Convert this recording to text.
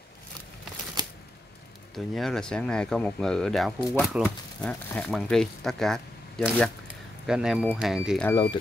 Tôi nhớ là sáng nay có một người ở đảo Phú Quốc luôn. Đó, hạt bằng ri tất cả dân dân. Các anh em mua hàng thì alo trực.